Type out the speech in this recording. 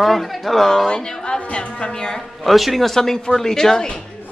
Hello. I know of him from your... I was shooting on something for Licia. Italy.